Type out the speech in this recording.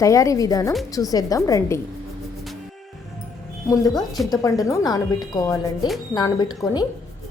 తయారీ విధానం చూసేద్దాం రండి. ముందుగా చింతపండును నానబెట్టుకోవాలండి. నానబెట్టుకొని